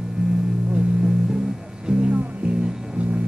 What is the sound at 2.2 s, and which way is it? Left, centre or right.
Music, right.